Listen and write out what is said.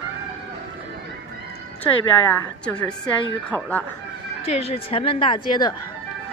这边呀，就是鲜鱼口了，这是前门大街的。